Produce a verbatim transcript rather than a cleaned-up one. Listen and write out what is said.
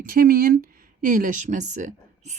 Kemiğin iyileşmesi.